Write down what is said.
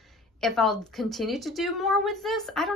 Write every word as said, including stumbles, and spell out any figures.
If I'll continue to do more with this, I don't